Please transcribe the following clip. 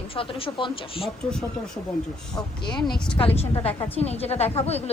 1750। মাত্র 1750। ওকে, নেক্সট কালেকশনটা দেখাচ্ছি। নেক্সট যেটা দেখাবো এগুলো।